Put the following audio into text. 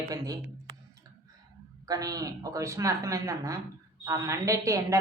అయిపోయింది. కానీ ఒక విషయం అర్థమైందన్న, ఆ మండేటి ఎండ.